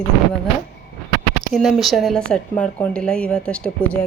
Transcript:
ಇವಾಗ. ಇನ್ನು ಮಿಷನ್ ಎಲ್ಲ ಸೆಟ್ ಮಾಡ್ಕೊಂಡಿಲ್ಲ, ಇವತ್ತಷ್ಟೇ ಪೂಜೆ.